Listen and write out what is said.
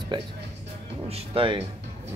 5. Ну, считай.